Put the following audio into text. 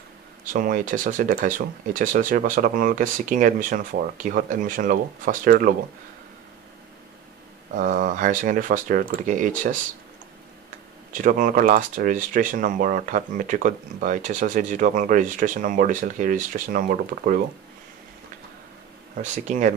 চ' মই HSLC দেখাইছোঁ। HSLCৰ পাছত আপোনালোকে ছিকিং এডমিশ্যন ফৰ, কিহত এডমিশ্যন ল'ব? ফাৰ্ষ্ট ইয়েৰত ল'ব, higher secondary first ইয়েৰত। গতিকে HS, যিটো আপোনালোকৰ last registration number, অৰ্থাৎ মেট্ৰিকত বা HSLCত যিটো আপোনালোকৰ ৰেজিষ্ট্ৰেশ্যন নম্বৰ দিছিল, সেই ৰেজিষ্ট্ৰেশ্যন নম্বৰটো পুট কৰিব। আৰু ছিকিং।